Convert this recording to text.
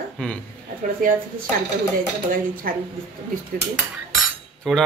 थोडंसं याला शांत होऊ द्यायचं. बघा किती छान दिसते ते. थोडा.